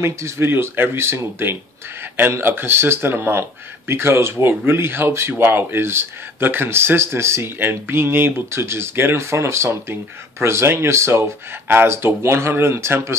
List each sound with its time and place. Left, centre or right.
0.0 s speech: right